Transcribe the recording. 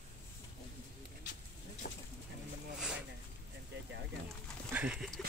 Anh Minh qua bên đây nè, em che chở cho.